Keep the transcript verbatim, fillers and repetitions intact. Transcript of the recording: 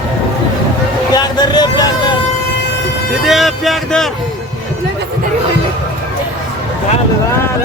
Pack धर रे, pack धर तिथे, पॅक धर. झालं झालं.